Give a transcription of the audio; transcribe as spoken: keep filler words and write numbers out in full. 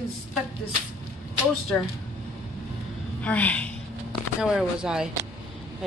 Inspect this poster. Alright, now where was I?